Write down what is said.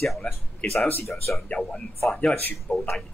之後咧，其實喺市場上又揾唔翻，因為全部大熱。